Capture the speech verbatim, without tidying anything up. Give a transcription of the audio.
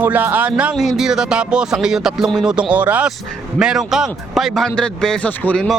Hulaan nang hindi natatapos ang iyong tatlong minutong oras, meron kang five hundred pesos, kunin mo.